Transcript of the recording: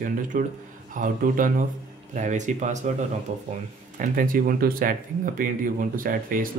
You understood how to turn off privacy password on Oppo phone. And friends, you want to set fingerprint, you want to set face.